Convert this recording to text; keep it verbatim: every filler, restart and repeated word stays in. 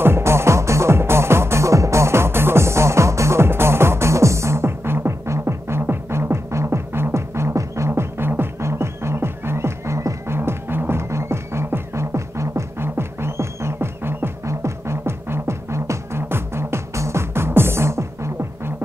(no speech)